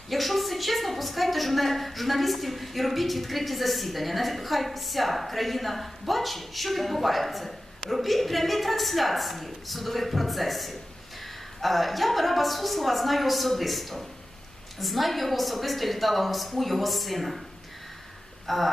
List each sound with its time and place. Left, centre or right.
0.1 s a woman's voice: centre
18.4 s a woman's voice: centre